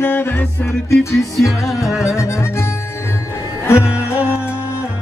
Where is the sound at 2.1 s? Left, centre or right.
Left.